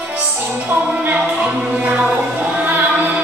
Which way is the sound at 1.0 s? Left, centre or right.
Right.